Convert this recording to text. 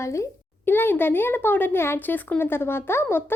ఇలా ఈ ధనియాల పౌడర్ని యాడ్ చేసుకున్న తర్వాత మొత్తం